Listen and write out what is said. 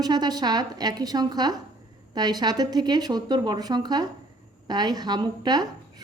7 আর 7 একই সংখ্যা, তাই 7-এর থেকে 70 বড় সংখ্যা, তাই হামুকটা।